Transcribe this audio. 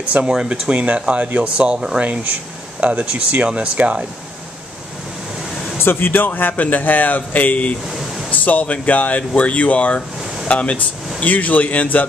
Somewhere in between that ideal solvent range that you see on this guide. So if you don't happen to have a solvent guide where you are, it usually ends up